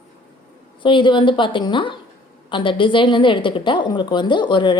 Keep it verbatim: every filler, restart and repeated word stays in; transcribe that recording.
So இது வந்து பார்த்திங்கன்னா அந்த டிசைன்லேருந்து எடுத்துக்கிட்டால் உங்களுக்கு வந்து ஒரு.